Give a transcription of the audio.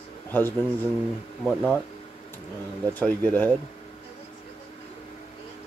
Husbands and whatnot. That's how you get ahead.